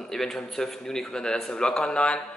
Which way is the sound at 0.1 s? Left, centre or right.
Centre.